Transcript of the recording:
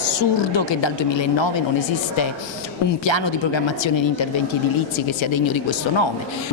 Assurdo che dal 2009 non esiste un piano di programmazione di interventi edilizi che sia degno di questo nome.